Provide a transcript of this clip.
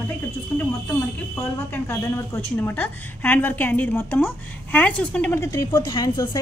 ఇక్కడ చూసుకుంటే మొత్తం మనకి pearl work and కర్దన్ work వచ్చిందన్నమాట. హ్యాండ్ వర్క్ అండి ఇది మొత్తము. హ్యాండ్స్ చూసుకుంటే మనకి 3/4 హ్యాండ్స్ వస్తాయి.